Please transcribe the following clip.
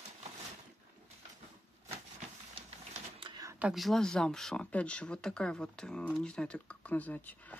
Так, взяла замшу. Опять же, вот такая вот, не знаю, это как назвать.